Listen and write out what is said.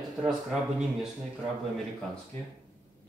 Этот раз крабы не местные, крабы американские.